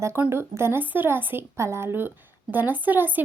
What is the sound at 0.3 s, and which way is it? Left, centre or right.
Speech, right.